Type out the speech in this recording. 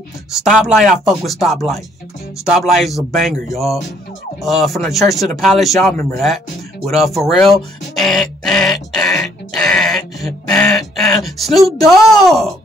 Stoplight, I fuck with Stoplight. Stoplight is a banger, y'all. From the Church to the Palace, y'all remember that. With Pharrell. Snoop Dogg.